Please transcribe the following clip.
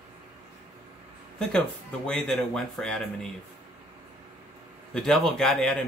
Think of the way that it went for Adam and Eve. The devil got Adam